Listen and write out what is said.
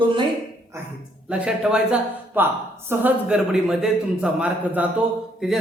नाही आहे. लक्षात ठेवायचा. पहा, सहज गडबडीमध्ये तुमचा मार्क जातो. त्याच्या.